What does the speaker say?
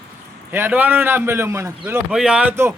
હેડવાનો ના મેલ્યો મને. પેલો ભાઈ આવ્યો તો.